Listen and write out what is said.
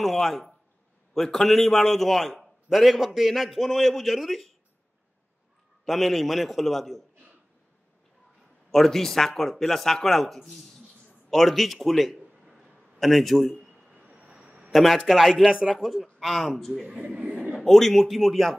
હોય, કોઈ ખંડણી વાળો જ હોય, દરેક વખતે એના જ ફોન હોય એવું જરૂરી? તમે નહીં, મને ખોલવા દો. અડધી સાંકળ, પેલા સાંકળ આવતી, અડધી જ ખુલે અને જોયું. તમે આજકાલ આઈ ગ્લાસ રાખો છો ને, આમ જુએ, અવડી મોટી મોટી આંખો.